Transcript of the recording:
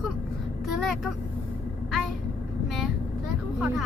เทื่อแรกก็ ไอ้แม่เทื่อแรกก็ขอถ